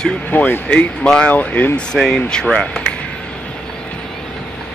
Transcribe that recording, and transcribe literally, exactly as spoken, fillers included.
two point eight mile insane trek.